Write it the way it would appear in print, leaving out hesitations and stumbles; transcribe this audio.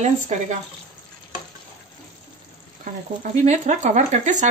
Balance करेगा खाने को। अभी मैं थोड़ा कवर करके।